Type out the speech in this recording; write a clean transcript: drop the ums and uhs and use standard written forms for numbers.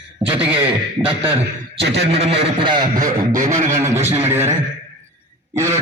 ಜೊತೆಗೆ doctor ಚೆಟ್ಟರ್ madam ಅವರು ಕೂಡ ಬಹುಮಾನಗಳನ್ನು ಘೋಷಣೆ ಮಾಡಿದ್ದಾರೆ. ಇದರ.